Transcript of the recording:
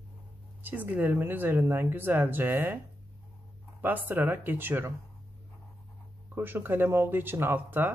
Çizgilerimin üzerinden güzelce bastırarak geçiyorum. Kurşun kalem olduğu için altta.